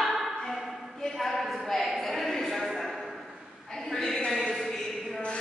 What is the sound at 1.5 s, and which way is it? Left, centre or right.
A woman's voice, centre.